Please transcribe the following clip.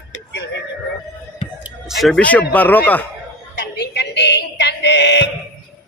Servisyo Barroca. Kanding, kanding, kanding.